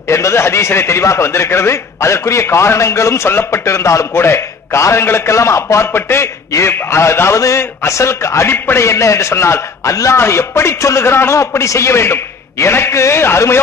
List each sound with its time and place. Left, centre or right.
0.1 s a man's voice: left